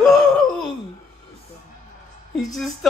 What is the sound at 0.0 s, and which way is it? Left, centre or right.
Gasp, centre.